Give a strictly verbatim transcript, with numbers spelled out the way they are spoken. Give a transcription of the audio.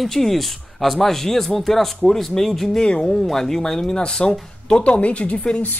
Isso. As magias vão ter as cores meio de neon ali, uma iluminação totalmente diferenciada.